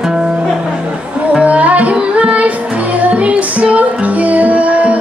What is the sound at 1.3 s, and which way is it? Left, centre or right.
Music, right.